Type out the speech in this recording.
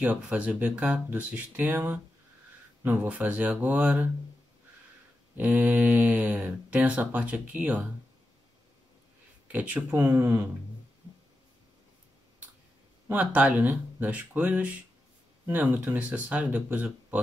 Aqui, ó, para fazer backup do sistema. Não vou fazer agora. Tem essa parte aqui, ó, que é tipo um atalho, né, das coisas. Não é muito necessário, depois eu posso.